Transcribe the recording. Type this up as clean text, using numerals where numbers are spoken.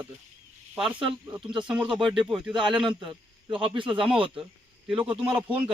Parcel तुमच्या समोरचा bus depot आहे, तिथं आल्यानंतर तिथं ऑफिसला जमा होतं. ते लोक तुम्हाला फोन.